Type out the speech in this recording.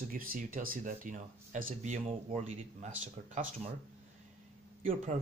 Gives you, tells you that, you know, as a BMO WorldEdit MasterCard customer, your priority.